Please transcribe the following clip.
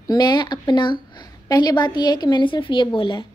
मैं अपना, पहली बात यह है कि मैंने सिर्फ ये बोला है।